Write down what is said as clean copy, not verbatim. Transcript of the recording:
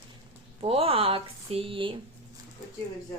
По акції. Хотіли взяти.